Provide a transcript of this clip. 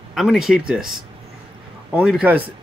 I'm going to keep this only because